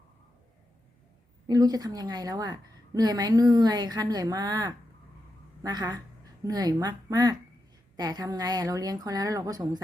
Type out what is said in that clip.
ไม่รู้จะทำยังไงแล้วอะเหนื่อยไหมเหนื่อยค่ะเหนื่อยมาก นะคะ เหนื่อยมากๆแต่ทำไงเราเลี้ยงเขาแล้วแล้วเราก็สงสาร